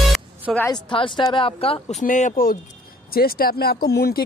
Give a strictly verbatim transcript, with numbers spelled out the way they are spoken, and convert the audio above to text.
So guys third step है आपका, उसमें आपको छह स्टेप में आपको मून किक।